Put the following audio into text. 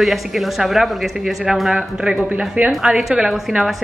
Ya sí que lo sabrá porque este vídeo será una recopilación. Ha dicho que la cocina va a ser